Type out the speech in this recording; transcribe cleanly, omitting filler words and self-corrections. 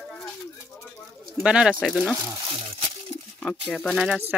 ಬನಾರಸ್ ಇದನ್ನು. ಓಕೆ, ಬನಾರಸ್.